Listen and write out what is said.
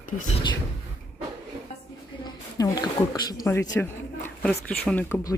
Тысяч. А вот какой, смотрите, раскрешенный каблучок.